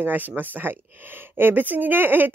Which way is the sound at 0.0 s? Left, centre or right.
Right.